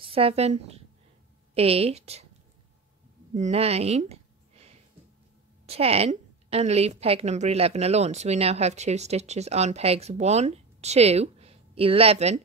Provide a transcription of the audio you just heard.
7, 8, 9, 10, and leave peg number 11 alone. So we now have 2 stitches on pegs 1, 2, 11.